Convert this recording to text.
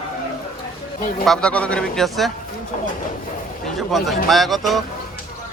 পাবদা কত করে বিক্রি হচ্ছে? 350। মায়া কত?